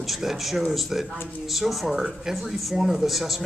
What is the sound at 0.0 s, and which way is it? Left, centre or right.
Speech, centre.